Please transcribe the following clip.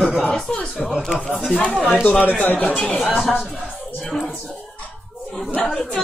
え、そうでしょ。寝取られたいから。何。